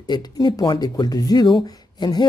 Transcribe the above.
At any point equal to 0, and here.